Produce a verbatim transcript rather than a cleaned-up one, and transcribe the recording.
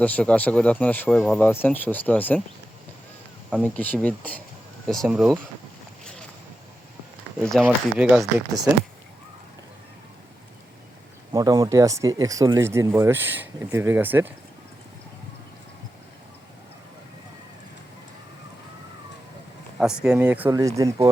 দর্শক, আশা করি আপনারা সবাই ভালো আছেন, সুস্থ আছেন। আমি কৃষিবিদ এস এম রউফ। এই যে আমার পিঁপে গাছ দেখতেছেন, মোটামুটি আজকে একচল্লিশ দিন বয়স এই পেঁপে গাছের। আজকে আমি একচল্লিশ দিন পর।